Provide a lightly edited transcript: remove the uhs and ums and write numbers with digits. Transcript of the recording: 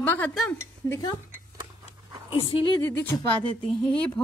खत्म, दिखाओ। इसीलिए दीदी छुपा देती है। ये।